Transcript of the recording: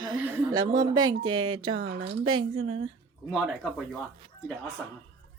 Lawv muaj npeej ces tso lawv npeej xwb no. Kuv muaj ob daim koj puas yuav? Ib daim ob xeem.